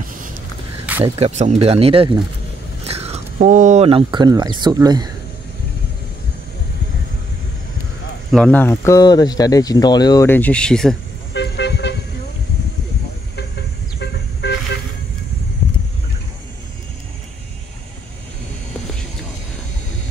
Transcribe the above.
ได้เกือบ2 เดือนนี้เด้อพี่น้อง โอ้น้ำขึ้นไหลสุดเลย ร้อนหน้าก็จะได้จินรอเลยเดินชิชิซะ